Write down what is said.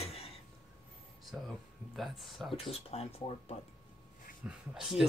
So that sucks. Which was planned for, but he